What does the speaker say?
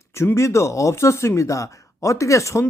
준비도 없었습니다. 어떻게 손